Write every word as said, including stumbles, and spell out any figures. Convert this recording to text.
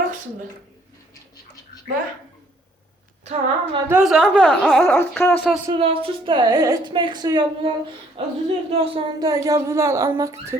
Bak şimdi. Bak. Tamam. Daha sonra arkadaşlar sırasız da etmek yavrular alır, daha sonra da yavrular almak için.